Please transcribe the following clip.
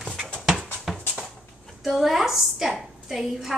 The last step that you have